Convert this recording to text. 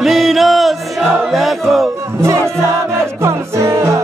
Caminos, viejo. Sin saber cuál será.